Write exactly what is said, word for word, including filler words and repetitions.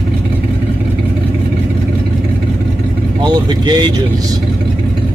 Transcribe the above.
All of the gauges.